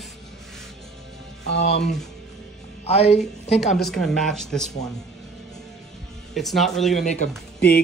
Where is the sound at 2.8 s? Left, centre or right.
Left.